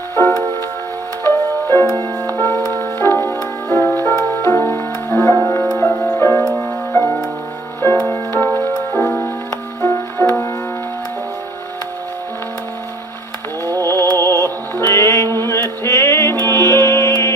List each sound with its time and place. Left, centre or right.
0.1 s music: left
9.8 s music: left
13.8 s music: left